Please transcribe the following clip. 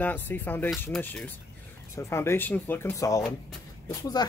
Not see foundation issues. So foundation's looking solid. This was a